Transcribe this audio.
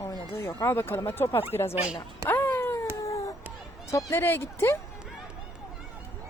Oynadığı yok. Al bakalım, hadi top at biraz oyna. Aa, top nereye gitti?